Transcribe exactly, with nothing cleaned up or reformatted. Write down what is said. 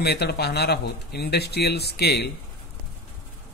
Method पाहणार आहोत, industrial scale.